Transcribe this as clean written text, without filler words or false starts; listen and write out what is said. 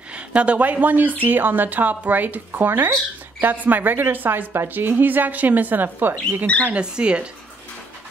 Now the white one you see on the top right corner, that's my regular size budgie. He's actually missing a foot. You can kind of see it.